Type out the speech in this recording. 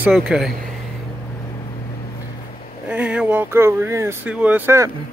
It's okay. And walk over here and see what's happening.